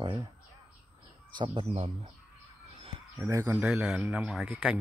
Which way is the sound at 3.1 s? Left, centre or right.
Right.